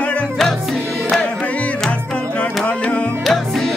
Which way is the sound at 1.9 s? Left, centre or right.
Left.